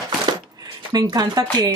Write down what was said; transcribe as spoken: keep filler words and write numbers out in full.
Me encanta que